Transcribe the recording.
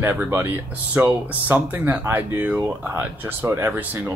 Everybody. So something that I do just about every single